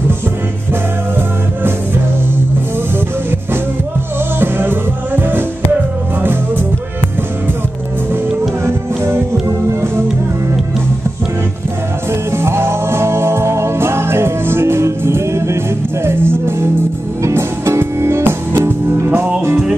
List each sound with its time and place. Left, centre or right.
4.4 s music: right
8.6 s music: right
12.3 s music: right